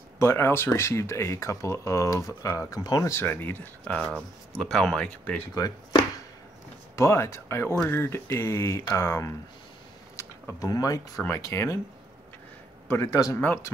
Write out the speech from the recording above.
But I also received a couple of components that I need, lapel mic, basically. But I ordered a boom mic for my Canon, but it doesn't mount to